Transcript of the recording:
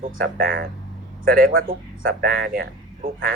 ทุกสัปดาห์ แสดงว่าทุกสัปดาห์เนี่ยลูกค้า